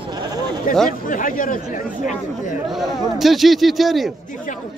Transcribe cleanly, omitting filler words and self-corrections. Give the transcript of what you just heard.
ها؟ انت جيتي تاني.